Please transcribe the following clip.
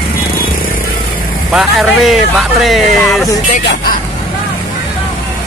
Pak RW, Pak Tris.